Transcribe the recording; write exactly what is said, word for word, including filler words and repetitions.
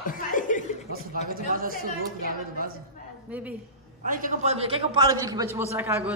Nossa, a água do vaso é louco da água do vaso. Bebi. Ai, quer que eu pare, quer que eu pare o vídeo aqui pra te mostrar que a água